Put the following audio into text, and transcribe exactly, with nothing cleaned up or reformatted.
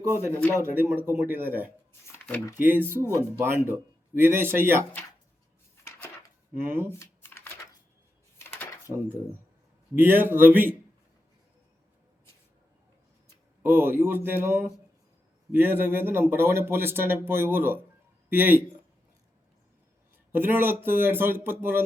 ಅದನ್ನೆಲ್ಲ ರೆಡಿ ಮಾಡ್ಕೊಂಬಿಟ್ಟಿದ್ದಾರೆ. ಒಂದು ಕೇಸು, ಒಂದು ಬಾಂಡು. ವೀರೇಶಯ್ಯ. ಹ್ಞೂ ಒಂದು ಬಿ ಆರ್ ರವಿ. ಓ, ಇವ್ರದ್ದೇನು? ಬಿ ಆರ್ ರವಿ ಅಂದ್ರೆ ನಮ್ಮ ಬಡಾವಣೆ ಪೊಲೀಸ್ ಠಾಣೆ ಇವರು ಪಿ I. ಹದಿನೇಳು ಹತ್ತು ಎರಡು ಸಾವಿರದ ಇಪ್ಪತ್ತ್ಮೂರರಂದು.